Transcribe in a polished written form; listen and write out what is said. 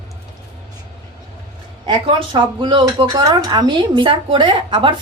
এখন সবগুলো উপকরণ আমি মিক্সার করে আবার।